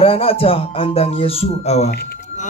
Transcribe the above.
Maranatha andang Yesu awa.